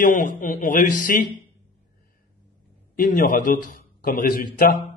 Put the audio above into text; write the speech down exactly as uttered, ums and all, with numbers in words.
On, on, on réussit, il n'y aura d'autre comme résultat.